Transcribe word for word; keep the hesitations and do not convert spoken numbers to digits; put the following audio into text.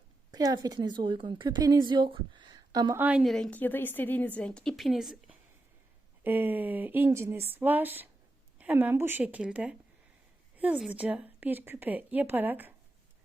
Kıyafetinize uygun küpeniz yok ama aynı renk ya da istediğiniz renk ipiniz, e, inciniz var. Hemen bu şekilde hızlıca bir küpe yaparak.